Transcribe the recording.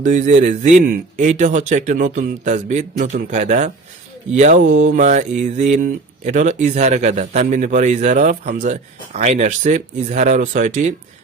দুই জের জিন, এইটা হচ্ছে একটা নতুন তাজবিদ, নতুন কায়দা। ইয়াউমা ইযিন, এটা হলো ইজহারের কায়দা। তানবিনের পরে ইজহার হরফ, হামজা আইন আসছে, ইজহার হরফ 6টি।